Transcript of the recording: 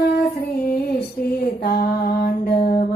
सृष्टी तांडव.